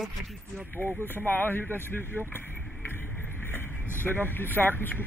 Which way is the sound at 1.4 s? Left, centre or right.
Left.